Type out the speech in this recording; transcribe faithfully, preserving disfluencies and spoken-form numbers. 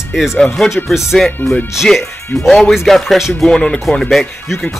Is one hundred percent legit. You always got pressure going on the cornerback. You can